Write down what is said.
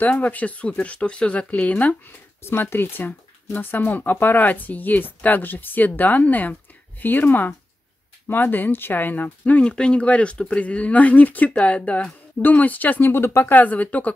Вообще супер, что все заклеено. Смотрите, на самом аппарате есть также все данные. Фирма Made in China. Ну и никто не говорил, что произведено не в Китае, да. Думаю, сейчас не буду показывать то, как